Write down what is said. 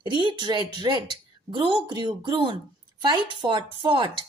Read, read, read. Grow, grew, grown. Fight, fought, fought.